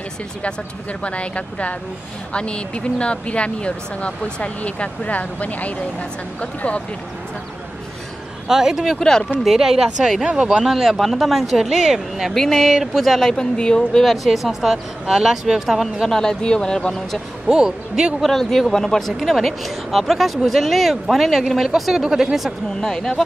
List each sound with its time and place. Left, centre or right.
1.0 s speech: left
8.5 s speech: centre
9.0 s speech: centre
9.4 s speech: centre
10.6 s speech: centre
13.2 s speech: centre
14.1 s speech: centre
16.1 s speech: centre
17.5 s speech: centre
18.2 s speech: centre
22.8 s speech: centre